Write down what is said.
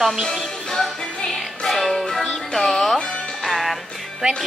Tommee Tippee. Ayan. So, dito, 20